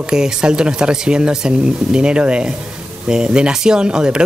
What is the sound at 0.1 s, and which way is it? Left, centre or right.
Speech, centre.